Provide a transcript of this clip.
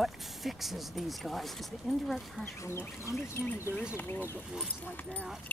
What fixes these guys is the indirect pressure and the understanding there is a world that works like that.